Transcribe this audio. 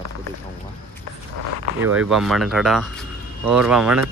आपको दिखाऊंगा। ये भाई बामण खड़ा, और बामण।